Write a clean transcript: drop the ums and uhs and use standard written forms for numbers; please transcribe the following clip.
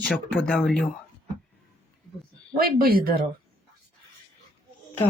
Подавлю. Ой, будь здоров.